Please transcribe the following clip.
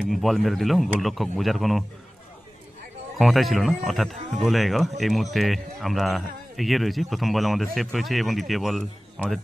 বল মেরে দিল, গোলরক্ষক বোঝার কোনো ক্ষমতাই ছিল না, অর্থাৎ গোল হয়ে গেল। এই মুহূর্তে আমরা এগিয়ে রয়েছি। প্রথম বল আমাদের সেভ হয়েছে এবং দ্বিতীয় বল আমাদের।